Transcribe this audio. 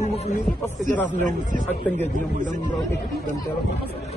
Ma fi miser parce que Jaraaf ñoom ak Tëngéej ñoom dañu raw équipe, dañ teel a commencé.